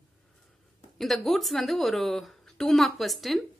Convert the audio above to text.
இந்த கூட்ஸ் வந்து ஒரு 2 மார்க் கொஸ்டின்.